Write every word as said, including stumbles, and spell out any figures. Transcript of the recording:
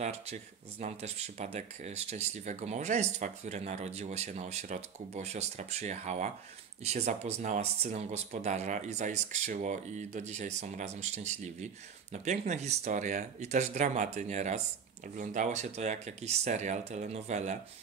Znam też przypadek szczęśliwego małżeństwa, które narodziło się na ośrodku, bo siostra przyjechała i się zapoznała z synem gospodarza i zaiskrzyło i do dzisiaj są razem szczęśliwi. No piękne historie i też dramaty nieraz. Oglądało się to jak jakiś serial, telenowelę.